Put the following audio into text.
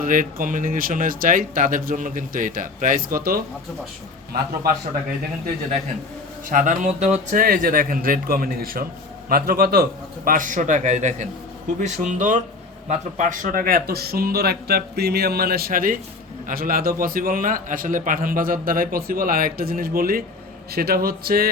Red কমিউনিকেশনের চাই, তাদের জন্য কিন্তু এটা। প্রাইস কত? মাত্র 500। মাত্র 500 টাকা। এটা কিন্তু এই যে দেখেন সাদার মধ্যে হচ্ছে, এই যে দেখেন রেড কমিউনিকেশন, মাত্র কত? 500 টাকায়। দেখেন খুবই সুন্দর, মাত্র 500 টাকা। এত সুন্দর একটা প্রিমিয়াম মানের শাড়ি আসলে আদৌ পসিবল না, আসলে পাঠান বাজার দ্বারাই পসিবল। আর একটা জিনিস বলি, সেটা হচ্ছে।